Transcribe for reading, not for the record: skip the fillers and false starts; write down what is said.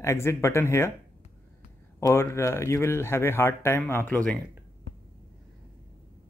exit button here, or you will have a hard time closing it.